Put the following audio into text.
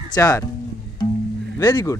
4। Very good.